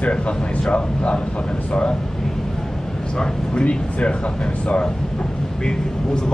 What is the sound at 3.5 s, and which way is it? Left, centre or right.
A man's voice, left.